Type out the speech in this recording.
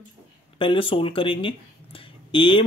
पहले सोल्व करेंगे। A।